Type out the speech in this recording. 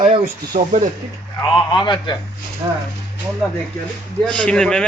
Ayaküstü sohbet ettik. Ahmet'le. He, onunla denk geldik. Diğerleri Şimdi Mehmet.